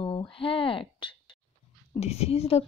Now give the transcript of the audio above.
Hat. This is the